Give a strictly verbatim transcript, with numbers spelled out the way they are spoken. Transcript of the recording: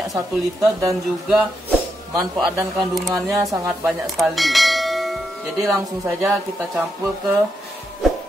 Satu liter dan juga manfaat dan kandungannya sangat banyak sekali. Jadi langsung saja kita campur ke.